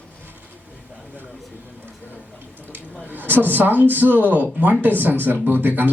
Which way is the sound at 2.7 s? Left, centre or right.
Right.